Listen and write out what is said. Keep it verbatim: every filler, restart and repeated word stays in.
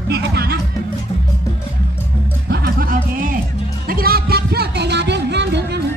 เนี่ยอาจารย์นะ โอเคนักกีฬาจับเชือกแต่อย่าดึงห้ามดึงห้ามดึง。